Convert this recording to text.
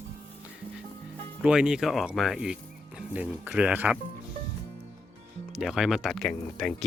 กล้วยนี่ก็ออกมาอีกหนึ่งเครือครับ เดี๋ยวค่อยมาตัดแก่งแต่งกิ่ง